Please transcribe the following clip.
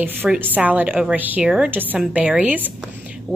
A fruit salad over here, just some berries.